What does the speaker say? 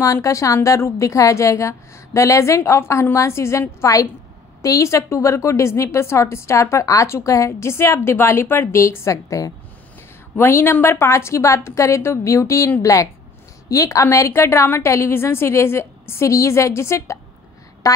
हनुमान का शानदार रूप दिखाया जाएगा। The legend of Hanuman season 5 23 अक्टूबर को डिज्नी प्लस हॉटस्टार पर आ चुका है, जिसे आप दिवाली पर देख सकते हैं। वहीं नंबर 5 की बात करें तो beauty in black, ये एक America drama television series है जिसे।